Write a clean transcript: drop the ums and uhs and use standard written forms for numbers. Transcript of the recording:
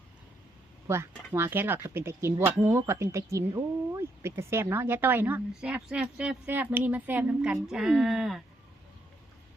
พวกหัวแครอทก็เป็นตะกินบวบงูก็เป็นตะกินโอ้ยเป็นตะแซ่บเนาะยายต้อยเนาะ แซ่บแซ่บแซ่บแซ่บมื้อนี้มาแซ่บน้ำกันจ้า